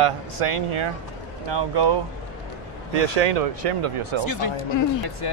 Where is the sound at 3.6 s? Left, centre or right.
Right.